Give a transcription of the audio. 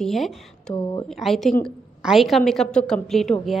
है। तो I think I का मेकअप तो कंप्लीट हो गया।